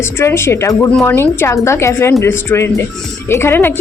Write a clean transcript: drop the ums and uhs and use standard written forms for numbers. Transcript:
Restaurant সেটা good morning Chakdah cafe and রেস্টুরেন্টে। এখানে নাকি।